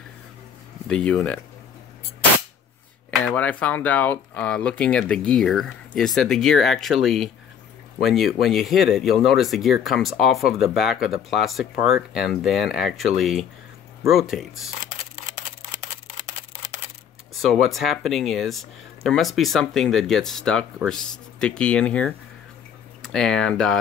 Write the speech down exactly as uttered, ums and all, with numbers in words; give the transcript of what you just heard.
the unit. And what I found out uh, looking at the gear is that the gear actually, when you when you hit it, you'll notice the gear comes off of the back of the plastic part and then actually rotates. So what's happening is there must be something that gets stuck or sticky in here, and uh,